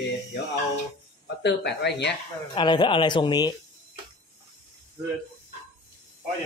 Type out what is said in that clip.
เดี๋ยวเอาพลาสเตอร์แปะไว้อย่างเงี้ย อะไรอะไรทรงนี้ คือ